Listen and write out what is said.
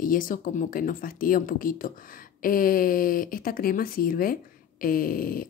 Y eso como que nos fastidia un poquito. Esta crema sirve.